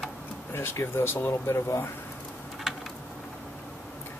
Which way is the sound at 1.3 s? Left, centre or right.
Left.